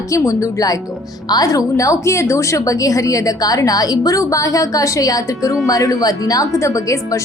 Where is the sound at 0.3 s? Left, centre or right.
Left.